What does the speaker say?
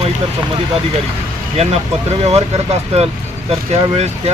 इतर संबंधित अधिकारी यांना पत्रव्यवहार करत असतील तर त्यावेळेस त्या